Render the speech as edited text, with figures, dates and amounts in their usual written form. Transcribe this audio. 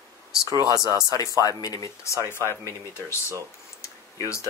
Screw has a 35 millimeters, so use